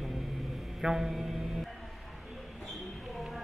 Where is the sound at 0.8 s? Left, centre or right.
Centre.